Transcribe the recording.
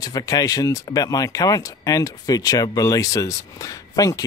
Notifications about my current and future releases. Thank you.